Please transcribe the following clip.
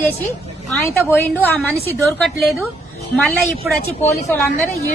చేసి ఆయనతో పోయిండు. ఆ మనిషి దొరకట్లేదు. మళ్ళా ఇప్పుడు వచ్చి పోలీసు వాళ్ళందరూ.